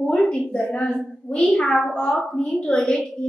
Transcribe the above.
टिप्दैनन्। We have a clean toilet.